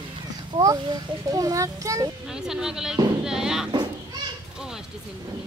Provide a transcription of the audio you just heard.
ও। আমি সিনেমা গেলে। ও মাস্টার।